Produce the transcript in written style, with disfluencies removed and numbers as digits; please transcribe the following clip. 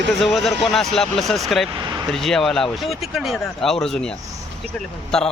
इथं जवळ जर कोण असलं आपलं सबस्क्राईब तर जेवायला अवश्य. तिकडे. आवर्जून या. तिकडले. तर.